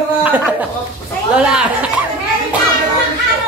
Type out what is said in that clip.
Lola!